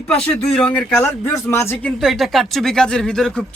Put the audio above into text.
পাশে দুই রঙের কালার ভিউয়ার্স, মাঝে কিন্তু এটা কাটচুপি কাজের ভিতরে খুব।